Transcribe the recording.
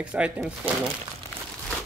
Next items po, no?